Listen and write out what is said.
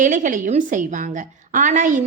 வேலைகளையும் செய்வாங்க. ஆனா